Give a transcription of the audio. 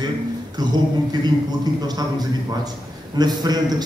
Que rompe um bocadinho com aquilo que nós estávamos habituados. Na frente, a